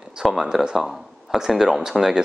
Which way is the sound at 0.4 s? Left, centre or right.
Centre.